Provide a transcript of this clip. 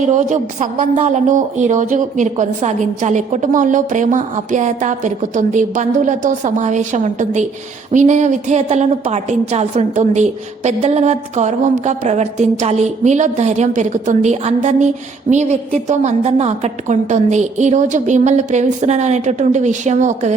ఈరోజు సంబంధాలను ఈరోజు మీరు కొనసాగించాలి. కుటుంబంలో ప్రేమ ఆప్యాయత పెరుగుతుంది. బంధువులతో సమావేశం ఉంటుంది. వినయ విధేయతలను పాటించాల్సి ఉంటుంది. పెద్దల గౌరవంగా ప్రవర్తించాలి. మీలో ధైర్యం పెరుగుతుంది. అందరినీ మీ వ్యక్తిత్వం అందరిని ఆకట్టుకుంటుంది. ఈరోజు మిమ్మల్ని ప్రేమిస్తున్నాను అనేటటువంటి విషయం ఒక